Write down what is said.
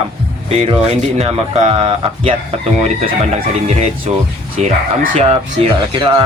Pero hindi na makaakyat patungo dito sa bandang cylinder head. So sira camshaft, sira lakira.